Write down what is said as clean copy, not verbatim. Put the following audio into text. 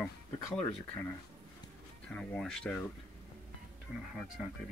The colors are kind of washed out. Don't know how exactly to